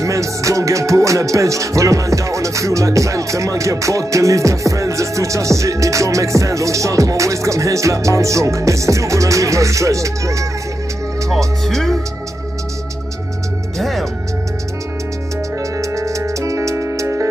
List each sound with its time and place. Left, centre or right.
0.0 s music: right
11.2 s speech: centre
13.7 s speech: centre
15.6 s music: right